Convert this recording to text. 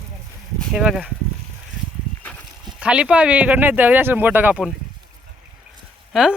हे बघा, खाली पाहावी इकडं, नाही तर बोटं कापून. हां.